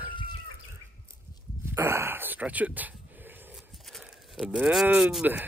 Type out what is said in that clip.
Stretch it. And then